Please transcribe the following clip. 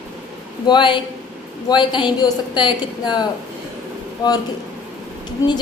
Boy, boy कहीं भी हो सकता है, कितना और कितनी।